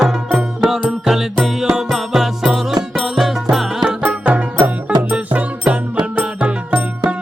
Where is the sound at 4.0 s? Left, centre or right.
Right.